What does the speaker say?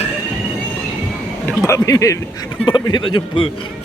Dah 4 minit. 4 minit tak jumpa.